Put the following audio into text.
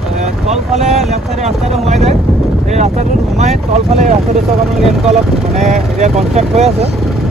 তলফালে লেফ্ট চাইডে ৰাস্তাটো সোমাই যায়। এই ৰাস্তাটোত সোমাই তলফালে ৰাস্তাটো চাওক আপোনালোকে, এনেকুৱা অলপ মানে এতিয়া কনষ্ট্ৰাক্ট হৈ আছে।